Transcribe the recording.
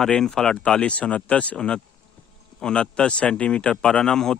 Rainfall 48 से 69 centimetre per annum होता।